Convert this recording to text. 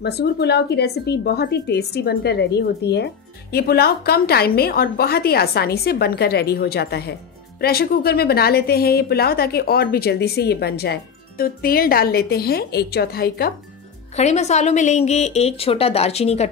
मसूर पुलाव की रेसिपी बहुत ही टेस्टी बनकर रेडी होती है। ये पुलाव कम टाइम में और बहुत ही आसानी से बनकर रेडी हो जाता है। प्रेशर कुकर में बना लेते हैं ये पुलाव ताकि और भी जल्दी से ये बन जाए। तो तेल डाल लेते हैं 1/4 कप। खड़े मसालों में लेंगे एक छोटा दालचीनी का।